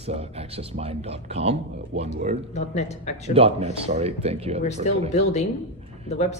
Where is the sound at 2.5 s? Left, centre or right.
Left.